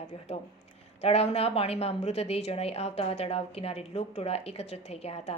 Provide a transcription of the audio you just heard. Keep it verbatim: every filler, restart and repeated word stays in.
આવ્યો હતો. તળાવના પાણીમાં મૃતદેહ જણાઈ આવતા તળાવ કિનારે લોકટોળા એકત્રિત થઈ ગયા હતા.